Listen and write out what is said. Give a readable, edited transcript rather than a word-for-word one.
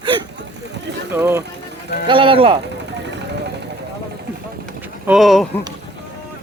ও কালা পাগলা। ও।